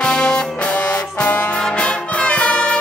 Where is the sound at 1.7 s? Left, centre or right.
Left.